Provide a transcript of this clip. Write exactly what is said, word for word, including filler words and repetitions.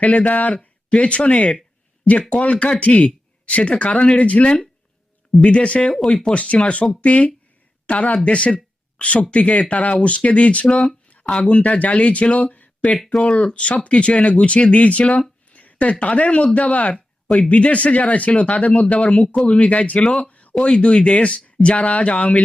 ফেলে দেওয়ার পেছনের যে কলকাঠি, সেটা কারা নেড়েছিলেন? বিদেশে ওই পশ্চিমা শক্তি, তারা দেশের শক্তিকে তারা উস্কে দিয়েছিল, আগুনটা জ্বালিয়েছিল, পেট্রোল সব কিছু এনে গুছিয়ে দিয়েছিল। তাই তাদের মধ্যে আবার ওই বিদেশে যারা ছিল তাদের মধ্যে আবার মুখ্য ভূমিকায় ছিল ওই দুই দেশ যারা আজ আওয়ামী।